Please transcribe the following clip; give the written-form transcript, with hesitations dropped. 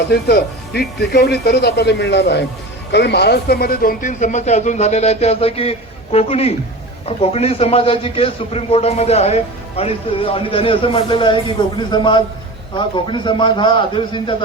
भाषेचं ही टिकवली तरच आपल्याला मिळणार आहे. कारण महाराष्ट्रामध्ये दोन तीन समस्या अजून झालेल्या आहेत. ते असं की कोकणी कोकणी समाजाची केस सुप्रीम कोर्टामध्ये आहे आणि त्यांनी असं म्हटलेलं आहे की कोकणी समाज हा आदिवासींच्या.